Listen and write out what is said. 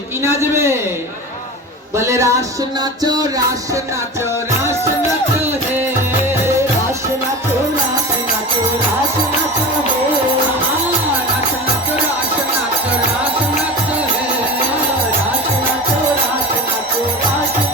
কি নাচবে? বলে রাস নাচো রাস নাচো রাস নাচো হে, রাস নাচো রাস নাচো রাস নাচো হে, রাস নাচো রাস নাচো রাস নাচো হে, রাস নাচো রাস নাচো রাস।